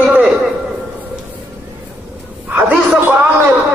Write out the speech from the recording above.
দিতে। হাদিস ও কোরআনের।